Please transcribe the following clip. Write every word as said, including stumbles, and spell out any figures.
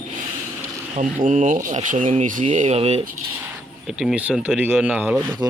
সম্পূর্ণ একসঙ্গে মিশিয়ে এইভাবে একটি মিশ্রণ তৈরি করে নেওয়া হলো। দেখুন।